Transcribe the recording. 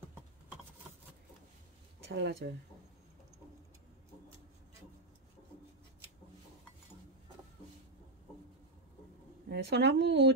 잘라줘요. 네, 소나무.